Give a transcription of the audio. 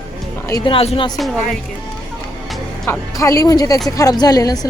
इथून अजून असेल ना बघा. हा, खाली म्हणजे त्याचे खराब झाले नसेल.